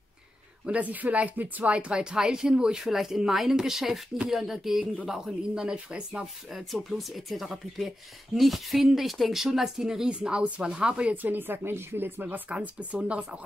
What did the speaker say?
Und dass ich vielleicht mit zwei, drei Teilchen, wo ich vielleicht in meinen Geschäften hier in der Gegend oder auch im Internet, Fressnapf, Zooplus etc. pp. Nicht finde. Ich denke schon, dass die eine Riesenauswahl haben. Jetzt, wenn ich sage, Mensch, ich will jetzt mal was ganz Besonderes, auch